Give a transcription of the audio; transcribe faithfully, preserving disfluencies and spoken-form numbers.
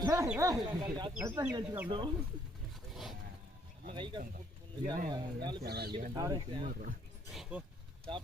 ஏய் ஏய்.